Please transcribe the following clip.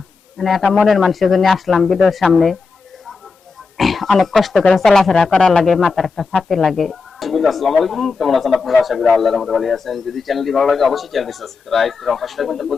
মানে একটা মনের মানুষের জন্য আসলাম ভিডিওর সামনে। অনেক কষ্ট করে চলাফেরা করা লাগে, মাথার একটা ছাতি লাগে। আসসালামু আলাইকুম, কেমন আছেন আপনারা? আশা করি আল্লাহর রহমতে ভালো আছেন। যদি চ্যানেলটি ভালো লাগে অবশ্যই চ্যানেলটি সাবস্ক্রাইব করে আমার পাশে থাকবেন। তো।